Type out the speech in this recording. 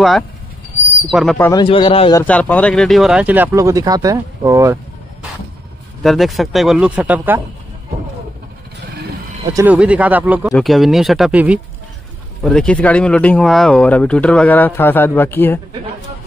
हुआ है। ऊपर में 15 इंच वगैरह है, इधर 4-15 रेडी हो रहा है। चलिए आप लोग को दिखाते हैं। और इधर देख सकते हैं एक बार लुक सेटअप का, और चलिए वो भी दिखाते हैं आप लोग को, जो कि अभी न्यू सेटअप ही भी। और देखिए इस गाड़ी में लोडिंग हुआ है और अभी ट्विटर वगैरह था शायद बाकी है।